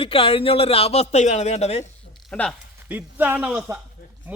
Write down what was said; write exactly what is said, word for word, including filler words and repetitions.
കഴിഞ്ഞുള്ള ഒരു അവസ്ഥ ഇതാണ്. ഇത് കണ്ടത് കണ്ടാ, ഇതാണ് അവസ്ഥ.